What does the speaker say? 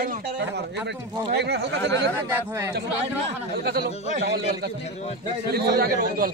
एक मिनट, हल्का सा ले लो, हल्का सा लो, चावल लो, हल्का सा जाके रोक दो।